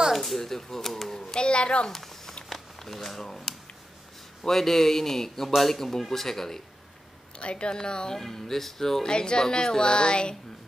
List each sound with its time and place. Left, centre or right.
0.1 s a sound: centre
0.4 s speech: centre
1.1 s a sound: centre
1.4 s a child's voice: left
1.9 s a sound: centre
2.5 s a man's voice: centre
7.3 s a woman's voice: left
7.8 s music: left
8.2 s a man's voice: centre
9.0 s music: left